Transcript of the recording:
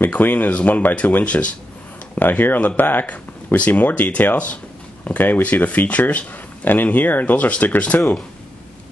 McQueen is 1 by 2 inches. Now here on the back, we see more details. Okay, we see the features. And in here, those are stickers too.